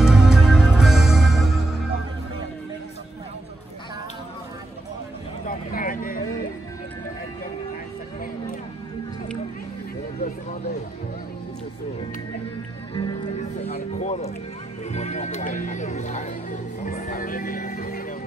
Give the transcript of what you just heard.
On the corner.